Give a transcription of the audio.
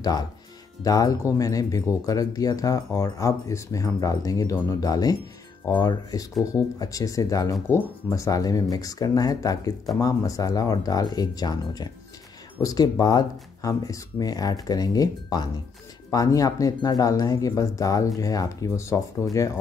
दाल। दाल को मैंने भिगो कर रख दिया था और अब इसमें हम डाल देंगे दोनों दालें और इसको खूब अच्छे से दालों को मसाले में मिक्स करना है ताकि तमाम मसाला और दाल एक जान हो जाए। उसके बाद हम इसमें ऐड करेंगे पानी। पानी आपने इतना डालना है कि बस दाल जो है आपकी वो सॉफ्ट हो जाए।